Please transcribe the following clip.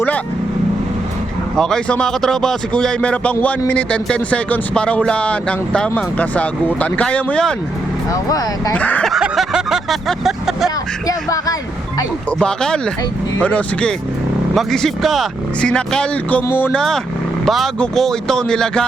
Hula. Okay, so mga katropa, si Kuya ay meron pang 1 minute and 10 seconds para hulaan ang tamang kasagutan. Kaya mo yan! Ako, eh, kaya. Ya, bakal. Ay, Bakal! Ay, di. Ano, sige. Mag-isip ka. Sinakal ko muna bago ko ito nilagay.